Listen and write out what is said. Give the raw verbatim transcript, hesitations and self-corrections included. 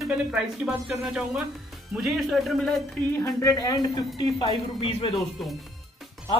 पहले प्राइस की बात करना चाहूंगा। मुझे ये स्वेटर मिला है three hundred and fifty five rupees में दोस्तों। आप।